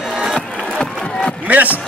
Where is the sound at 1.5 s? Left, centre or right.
Right.